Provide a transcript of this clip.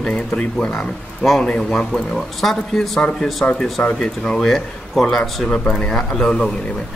နေ3ပွင့်လာမယ်1နေ1ပွင့်မယ်ပေါ့။စသဖြင့်စသဖြင့်စသဖြင့်စသဖြင့်ကျွန်တော်တို့ရဲ့ collapsible panel ကအလုပ်လုပ်နေလိမ့်မယ်။